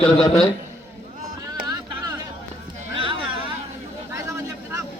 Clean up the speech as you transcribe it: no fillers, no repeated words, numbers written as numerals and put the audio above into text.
केलं जात आहे.